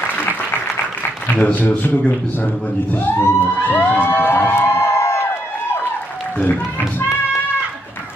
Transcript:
안녕하세요. 수도경비사령관 이태신 역을 맡은 정성입니다. 반갑습니다. 네, 감사합니다.